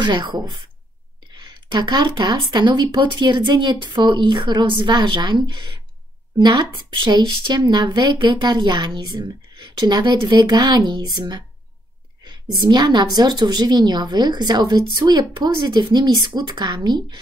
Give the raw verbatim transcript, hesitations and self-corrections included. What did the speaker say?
Orzechów. Ta karta stanowi potwierdzenie Twoich rozważań nad przejściem na wegetarianizm, czy nawet weganizm. Zmiana wzorców żywieniowych zaowocuje pozytywnymi skutkami.